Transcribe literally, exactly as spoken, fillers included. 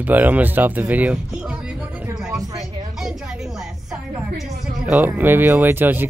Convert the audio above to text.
But I'm gonna stop the video. He got rewarded for driving safe and driving less. Sorry, Barb, just to confirm. Oh, maybe I'll wait till she.